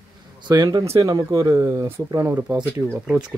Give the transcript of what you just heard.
So என்ட்ரன்ஸே நமக்கு ஒரு சூப்பரான ஒரு பாசிட்டிவ் அப்ரோச்.